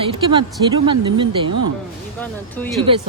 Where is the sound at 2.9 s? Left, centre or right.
Centre.